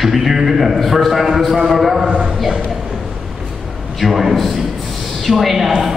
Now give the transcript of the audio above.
Should be doing good then. First time with this one, no doubt? Yes. Join seats. Join us.